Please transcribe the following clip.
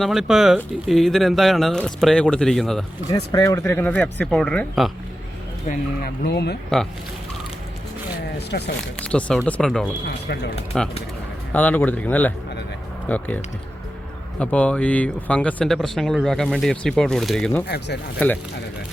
നമ്മളിപ്പോൾ ഇതിനെന്താണ് സ്പ്രേ കൊടുത്തിരിക്കുന്നത്? ഇതിന് സ്പ്രേ കൊടുത്തിരിക്കുന്നത് FC powder, പിന്നെ Bloom, stress out. Stress out, spread all. Spread all. അതാണ് കൊടുത്തിരിക്കുന്നത് അല്ലേ? അതെ. ഓക്കെ. അപ്പോൾ ഈ ഫംഗസിന്റെ പ്രശ്നങ്ങൾ ഒഴിവാക്കാൻ വേണ്ടി FC powder കൊടുത്തിരിക്കുന്നു അല്ലേ? അതെ.